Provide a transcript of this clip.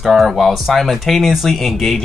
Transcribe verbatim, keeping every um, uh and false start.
While simultaneously engaging.